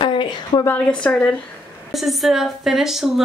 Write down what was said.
Alright, we're about to get started. This is the finished look.